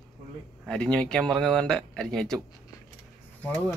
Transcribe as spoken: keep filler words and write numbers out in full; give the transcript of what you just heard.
അരിഞ്ഞു വെക്കാൻ പറഞ്ഞതുകൊണ്ട് അരിഞ്ഞു വെച്ചു. മുളക്.